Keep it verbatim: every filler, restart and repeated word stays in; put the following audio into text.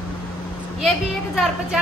ये भी एक हजार पचास।